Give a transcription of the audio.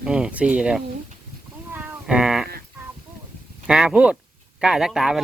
สี่แล้ว ห้า ห้าพูด กล้าจักตามัน